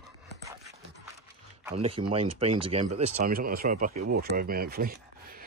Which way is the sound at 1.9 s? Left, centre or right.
Centre.